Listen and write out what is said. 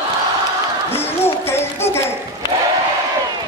礼物给不给？